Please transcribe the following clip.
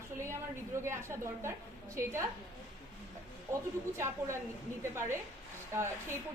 আসলেই আমার হৃদরোগে আসা দরকার, সেটা অতটুকু চাপ ওরা নিতে পারে সেই।